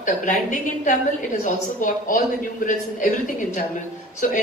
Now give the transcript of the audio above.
the branding in Tamil, it has also got all the numerals and everything in Tamil. So.